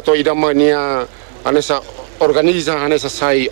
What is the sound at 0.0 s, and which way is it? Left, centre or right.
Speech, centre.